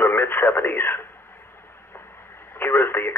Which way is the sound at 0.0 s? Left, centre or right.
Left.